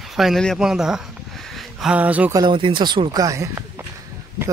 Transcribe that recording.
Finally आपण आता हा जो कलावंतींचा सुळका आहे.